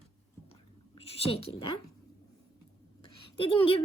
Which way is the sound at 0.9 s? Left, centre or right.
Centre.